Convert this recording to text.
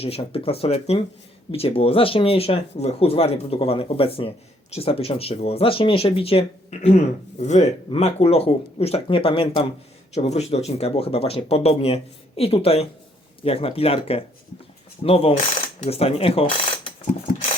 60 15-letnim bicie było znacznie mniejsze, w Husqvarnie produkowanej obecnie 353 było znacznie mniejsze bicie, w Makulochu, już tak nie pamiętam, trzeba wrócić do odcinka, było chyba właśnie podobnie. I tutaj, jak na pilarkę nową ze stajni Echo,